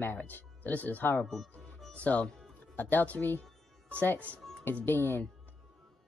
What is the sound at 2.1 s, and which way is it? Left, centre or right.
A woman's voice, left.